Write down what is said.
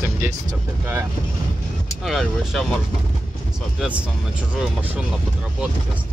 7-10 отдыхаем. Ну, как бы еще можно, соответственно, на чужую машину на подработке.